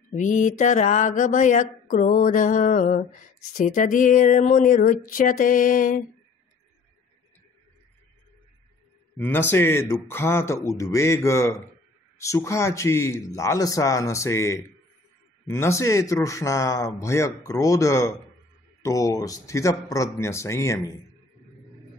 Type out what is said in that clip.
वीतरागभयक्रोधः स्थितधीर्मुनिरुच्यते. नसे दुःखात उद्वेग, सुखाची लालसा नसे, नसे तृष्णा भय क्रोध, तो स्थितप्रज्ञ संयमी.